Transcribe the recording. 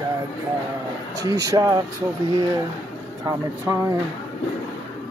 Got G-Shocks over here, Atomic Prime.